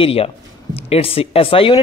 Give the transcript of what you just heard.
Area. Its SI unit.